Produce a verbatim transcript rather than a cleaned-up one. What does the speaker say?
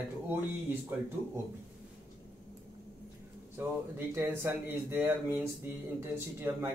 O E is equal to O B. So retention is there means the intensity of